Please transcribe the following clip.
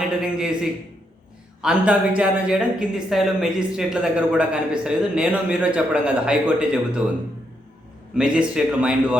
Monitoring చేసి అంతా విచారణ చేయడం కింది స్థాయిలో మెజిస్ట్రేట్ల దగ్గర కూడా కనిపిస్తలేదు. నేను మీరు చెప్పడం కాదు, హైకోర్టే చెబుతూ ఉంది. మెజిస్ట్రేట్లు మైండ్.